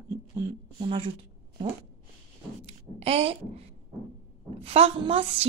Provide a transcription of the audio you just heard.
On ajoute O. Et pharmacien.